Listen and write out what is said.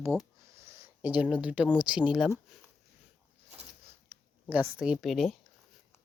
এই জন্য দুটো মুছি নিলাম গাছ থেকে পেড়ে।